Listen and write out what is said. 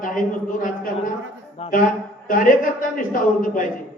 काही नसतो राजकारणात, कार्यकर्ता निष्ठावंत पाहिजे.